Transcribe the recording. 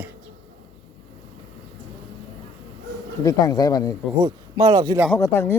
สิไปตั้งไสบัดนี้ก็พูดมารอบที่แล้วเขาก็ตั้งนี้